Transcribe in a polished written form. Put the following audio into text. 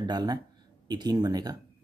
डालना है, इथीन बनेगा।